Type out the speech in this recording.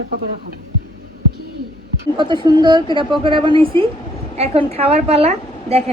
পকোড়া খাবো। কত সুন্দর করে পকোড়া বানাইছি, এখন খাওয়ার পালা। দেখেন।